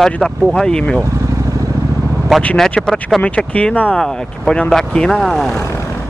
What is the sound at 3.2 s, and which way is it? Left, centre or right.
Speech, centre.